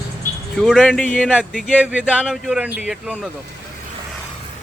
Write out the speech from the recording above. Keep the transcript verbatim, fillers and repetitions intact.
చూడండి, ఈయన దిగే విధానం చూడండి ఎట్లున్నదో.